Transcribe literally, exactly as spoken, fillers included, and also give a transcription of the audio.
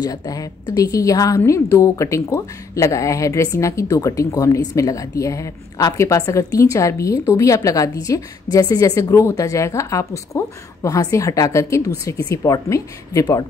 जाता है। तो देखिए यहाँ हमने दो कटिंग को लगाया है, ड्रेसिना की दो कटिंग को हमने इसमें लगा दिया है। आपके पास अगर तीन चार भी है तो भी आप लगा दीजिए, जैसे जैसे ग्रो होता जाएगा आप उसको वहाँ से हटा करके दूसरे किसी पॉट में रिपॉट।